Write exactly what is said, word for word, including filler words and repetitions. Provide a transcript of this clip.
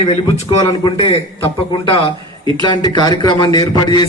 వెలిబుచ్చుకోవాలనుకుంటే తప్పకుండా ఇట్లాంటి కార్యక్రమాన్ని ఏర్పాటు చేసి.